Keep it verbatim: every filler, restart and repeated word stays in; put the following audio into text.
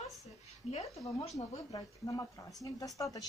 Для этого можно выбрать наматрасник достаточно.